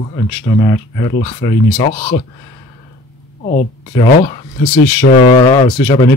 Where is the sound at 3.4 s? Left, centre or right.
Centre.